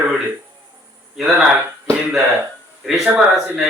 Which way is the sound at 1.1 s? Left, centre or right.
Centre.